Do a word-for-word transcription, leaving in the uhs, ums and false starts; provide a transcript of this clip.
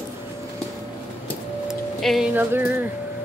Another.